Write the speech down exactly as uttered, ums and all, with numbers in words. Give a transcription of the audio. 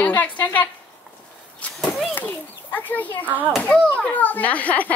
Stand back, stand back. Three. Actually, here. Oh. Here, you can hold it. Nice.